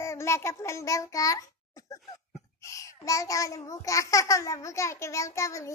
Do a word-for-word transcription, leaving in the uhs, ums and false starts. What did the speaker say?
Makeup man Belka, Belka মানে বুকা, আমরা বুকাকে বেলকা বলি।